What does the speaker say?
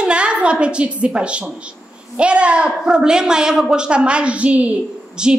Dominavam apetites e paixões. Era problema Eva gostar mais de